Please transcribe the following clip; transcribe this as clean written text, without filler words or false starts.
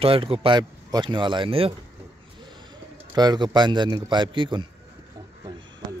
टोयलेटको pipe बस्नेवाला होइन यो? टोयलेटको पानी जानेको पाइप कि कुन? पानी।